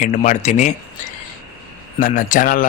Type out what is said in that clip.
End ಮಾಡ್ತೀನಿ. ನನ್ನ channel.